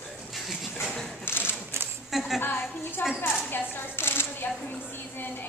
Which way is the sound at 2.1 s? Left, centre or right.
Centre.